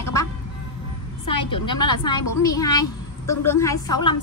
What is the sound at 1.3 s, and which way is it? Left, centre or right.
A woman's voice, centre.